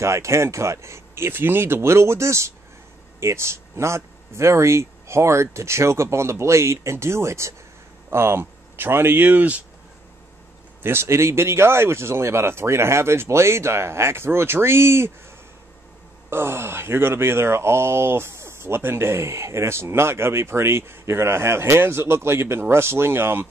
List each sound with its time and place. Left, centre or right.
0.0 s speech: right
10.8 s speech: right
16.3 s speech: right